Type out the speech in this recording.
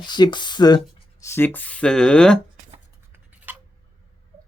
6, 6.